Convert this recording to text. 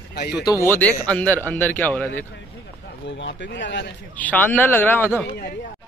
तू तो वो देख अंदर अंदर क्या हो रहा है देख, वो वहाँ पे भी लगा रहा है, शानदार लग रहा है मतलब।